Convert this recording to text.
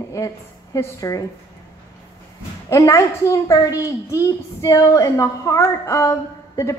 Its history. In 1930, deep still in the heart of the